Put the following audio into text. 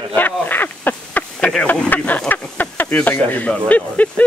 Yeah, it won't be long. You think I hear about an hour.